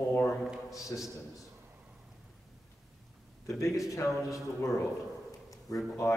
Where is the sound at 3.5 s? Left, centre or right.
Left.